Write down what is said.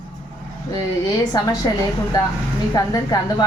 ఏ సమస్య లేకుండా మీకు అందరికీ అందుబాటు.